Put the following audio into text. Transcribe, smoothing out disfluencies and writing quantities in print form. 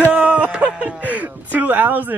No! 2 hours.